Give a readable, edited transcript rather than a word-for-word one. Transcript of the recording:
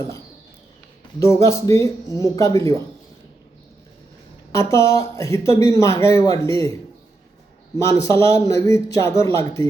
दोघासनी मुकाबी लिवा. आता हिथं बी महागाई वाढली, माणसाला नवी चादर लागती.